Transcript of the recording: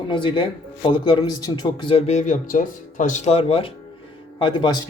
Teknoz ile balıklarımız için çok güzel bir ev yapacağız. Taşlar var. Hadi başlayalım.